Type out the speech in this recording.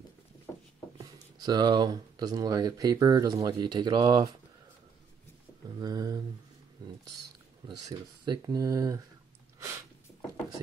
So, doesn't look like a paper, doesn't look like you take it off. And then, let's see the thickness. Let's see.